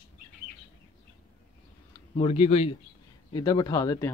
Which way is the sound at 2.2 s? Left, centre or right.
Left.